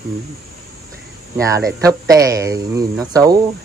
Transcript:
Nhà lại thấp tè nhìn nó xấu.